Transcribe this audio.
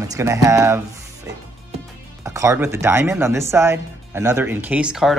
It's gonna have a card with a diamond on this side, another encased card